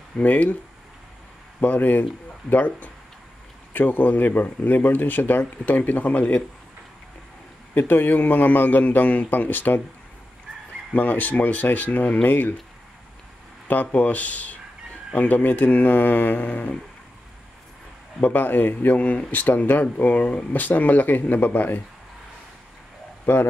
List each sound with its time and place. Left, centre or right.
0.2 s speech: left
1.6 s speech: left
7.7 s speech: left
10.9 s speech: left
13.7 s speech: left
18.2 s speech: left
18.9 s speech: left
19.4 s speech: left